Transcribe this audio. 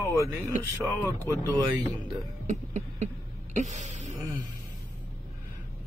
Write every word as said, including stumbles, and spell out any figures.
Nem o sol acordou ainda. Hum.